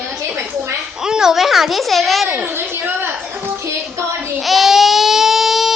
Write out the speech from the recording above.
เค้กเหมือนกูไหม หนูไปหาที่เซเว่น หนูก็คิดว่าแบบเค้กก้อนใหญ่ เอ๊ะ